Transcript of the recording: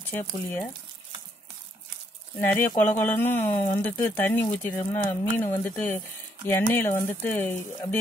புளியை நிறைய கொல கொலன்னு வந்துட்டு தண்ணி ஊற்றிட்டோம்னா மீன் வந்துட்டு எண்ணெயில் வந்துட்டு அப்படியே.